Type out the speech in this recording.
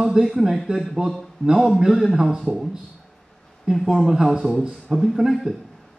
They connected about now a million households, informal households, have been connected.